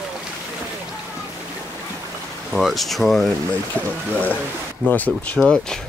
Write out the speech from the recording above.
Right, let's try and make it up there. Nice little church.